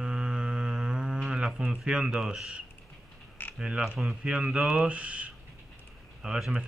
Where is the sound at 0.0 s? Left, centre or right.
Centre.